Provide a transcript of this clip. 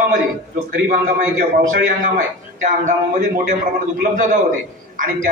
जो खरीप हंगाम आहे किंवा पावसाळी हंगाम आहे त्या हंगामामध्ये मोठ्या प्रमाणात उपलब्धता होते आणि त्या.